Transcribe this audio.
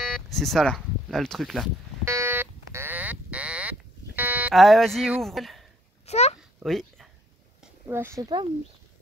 C'est ça là, là le truc là. Allez, vas-y, ouvre. Ça? Oui. Bah, je sais pas.